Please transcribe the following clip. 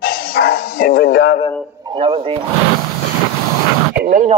In Vrindavan, Navadvip, it may not.